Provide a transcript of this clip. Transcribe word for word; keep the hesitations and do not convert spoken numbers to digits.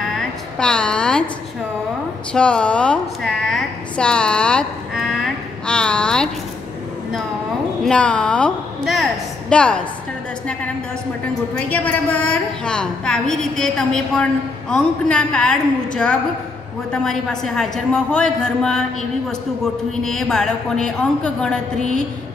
પાંચ, પાંચ, છ, છ, સાત, સાત, આઠ, આઠ, નવ, નવ, દસ. દસ. ચલો, દસના ખાનામાં દસ બટન ગોઠવાઈ ગયા, બરાબર? હા. તો આવી રીતે તમે પણ અંકના કાર્ડ મુજબ તમારી પાસે હાજરમાં હોય ઘરમાં એવી વસ્તુ ગોઠવીને બાળકોને અંક ગણતરી.